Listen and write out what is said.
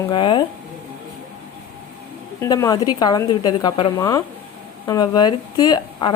இந்த மாதிரி கலந்து விட்டதுக்கப்புறமா நம்ம வறுத்து.